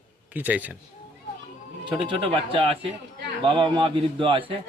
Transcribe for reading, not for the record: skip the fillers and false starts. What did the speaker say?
কি চাইছেন? ছোট ছোট বাচ্চা আছে, বাবা মা বৃদ্ধ আছে।